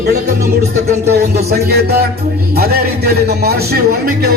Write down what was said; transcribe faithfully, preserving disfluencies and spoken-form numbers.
ಬೆಳಕನ್ನು ಮೂಡಿಸ್ತಕ್ಕಂಥ ಒಂದು ಸಂಕೇತ. ಅದೇ ರೀತಿಯಲ್ಲಿ ನಮ್ಮ ಮಹರ್ಷಿ ವಾಲ್ಮೀಕಿ.